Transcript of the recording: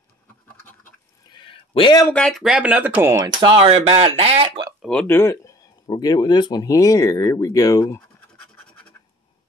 Well, we're going to have to grab another coin. Sorry about that. We'll do it. We'll get it with this one here. Here we go.